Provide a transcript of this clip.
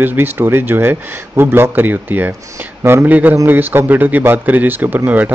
USB storage जो है वो ब्लॉक करी होती है। नॉर्मली अगर हम लोग इस कंप्यूटर की बात करें जिसके ऊपर मैं बैठा